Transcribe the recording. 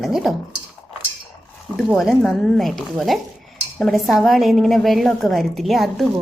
കേട്ടോ. ഇതുപോലെ നന്നായിട്ട് ഇതുപോലെ നമ്മുടെ സവാളയിൽ നിന്ന് ഇങ്ങനെ വെള്ളമൊക്കെ വരത്തില്ലേ, അതുപോലെ.